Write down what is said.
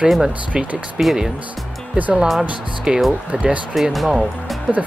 Fremont Street Experience is a large-scale pedestrian mall with a